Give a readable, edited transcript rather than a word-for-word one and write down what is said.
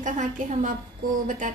कहा कि हम आपको बताते।